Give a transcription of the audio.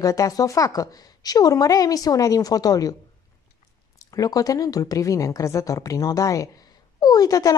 Pregătea să o facă și urmărea emisiunea din fotoliu. Locotenentul privi neîncrezător prin odaie. Uită-te la